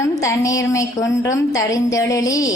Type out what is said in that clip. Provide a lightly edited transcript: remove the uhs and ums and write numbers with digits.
தண்ணீர்மை குன்றும் தடிந்தெழிலி.